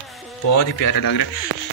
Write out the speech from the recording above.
बहुत ही प्यारा लग रहा है।